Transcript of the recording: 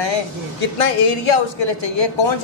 कितना एरिया उसके लिए चाहिए, कौन।